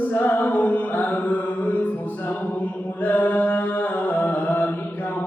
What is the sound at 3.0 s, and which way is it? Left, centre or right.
Mantra, left.